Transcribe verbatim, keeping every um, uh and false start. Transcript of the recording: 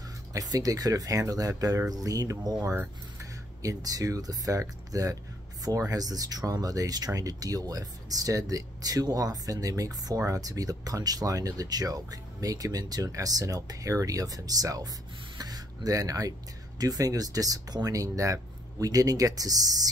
I think they could have handled that better, leaned more into the fact that Four has this trauma that he's trying to deal with. Instead, they, too often they make Four out to be the punchline of the joke, make him into an S N L parody of himself. Then I do think it was disappointing that we didn't get to see